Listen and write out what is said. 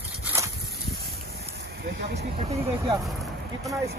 देखिए आप इसकी कटिंग देखिए आप कितना।